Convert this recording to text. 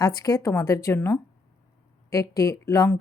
আজকে তোমাদের জন্য একটি লং।